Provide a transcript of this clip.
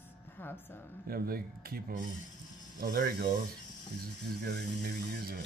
Have some. Yeah, but they keep him. Oh, there he goes. He's gonna maybe use it.